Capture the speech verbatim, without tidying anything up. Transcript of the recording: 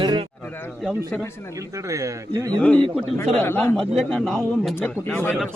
ಯಾವ್ದು ಸರ್? ಇದನ್ನ ಈಗ ಕೊಟ್ಟಿಲ್ಲ ಸರ್. ನಾವು ಮೊದ್ಲೇ ನಾವು ಮೊದ್ಲೇ ಕೊಟ್ಟಿಲ್ಲ ಸರ್.